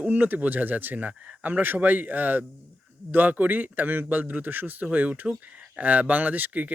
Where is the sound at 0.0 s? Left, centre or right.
Right.